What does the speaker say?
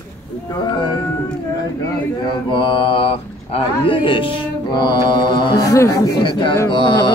א אידיש וואך.